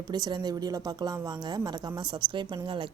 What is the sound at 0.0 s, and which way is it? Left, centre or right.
Speech, centre.